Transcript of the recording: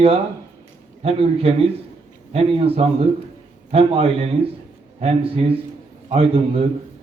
Ya hem ülkemiz, hem insanlık, hem aileniz, hem siz aydınlık,